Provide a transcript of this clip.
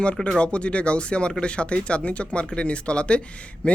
মার্কেটের অপোজিটে গাউসিয়া মার্কেটের সাথেই চাঁদনি চক মার্কেটের নিচতলাতে।